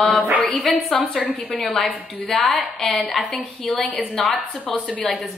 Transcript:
Or even some certain people in your life do that. And I think healing is not supposed to be like this